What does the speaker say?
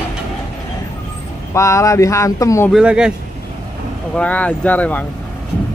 Parah dihantem mobilnya guys. Kurang ajar emang.